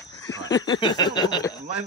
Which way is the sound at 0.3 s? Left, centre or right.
Centre.